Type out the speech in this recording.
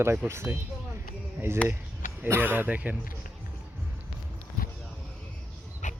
পড়ছে। এই যে এরিয়াটা দেখেন।